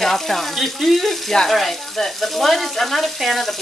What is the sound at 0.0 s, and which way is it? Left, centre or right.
Speech, centre.